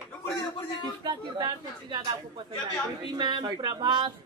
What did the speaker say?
किसका किरदार सबसे ज्यादा आपको पसंद है? कृति मैम, प्रभास?